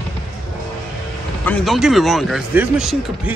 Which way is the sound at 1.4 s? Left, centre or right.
Centre.